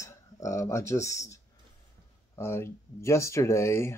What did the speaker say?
I just yesterday